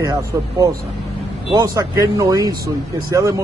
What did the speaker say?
A su esposa, cosa que él no hizo y que se ha demostrado.